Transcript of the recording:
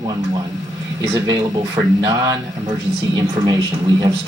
911 is available for non-emergency information. We have